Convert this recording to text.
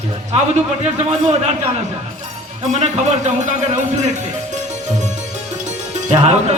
આ બધું પટેલ સમાજમાં વધારે ચાલે છે, એ મને ખબર છે, હું કારણ કે રહું છું ને એટલે. તે હારું.